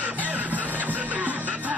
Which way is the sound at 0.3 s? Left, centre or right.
Right.